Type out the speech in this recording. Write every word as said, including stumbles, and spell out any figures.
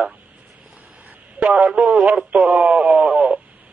Waa dhul horta.